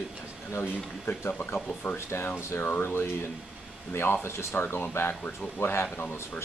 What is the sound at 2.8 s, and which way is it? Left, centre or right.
Speech, left.